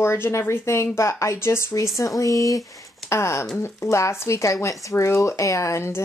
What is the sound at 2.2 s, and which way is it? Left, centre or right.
Speech, left.